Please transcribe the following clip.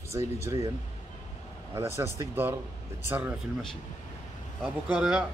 زي الاجرين على أساس تقدر تسرع في المشي. أبو كرع.